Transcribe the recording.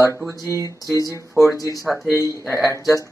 2G, 3G, 4Gর সাথেই adjust.